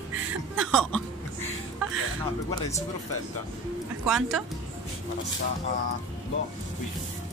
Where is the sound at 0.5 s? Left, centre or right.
Centre.